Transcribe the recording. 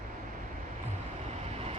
(no speech)